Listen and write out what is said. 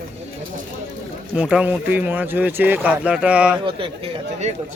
মোটামুটি মাছ হয়েছে কাতলাটা।